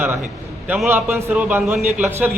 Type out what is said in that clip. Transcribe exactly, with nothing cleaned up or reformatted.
आहेत. त्यामुळं आपण सर्व बांधवांनी एक लक्षात.